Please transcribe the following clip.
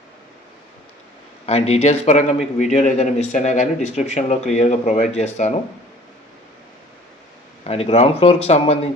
And details పరంగా మీకు వీడియోలో ఏదైనా మిస్ అయినా కానీ డిస్క్రిప్షన్లో క్లియర్గా ప్రొవైడ్ చేస్తాను. అండ్ గ్రౌండ్ ఫ్లోర్కి సంబంధించి.